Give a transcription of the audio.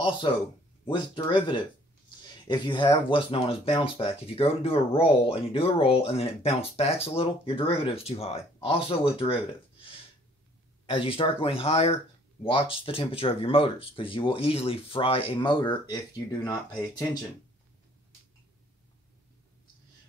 Also, with derivative, if you have what's known as bounce back, if you go to do a roll and you do a roll and then it bounce backs a little, your derivative's too high. Also with derivative, as you start going higher, watch the temperature of your motors, because you will easily fry a motor if you do not pay attention.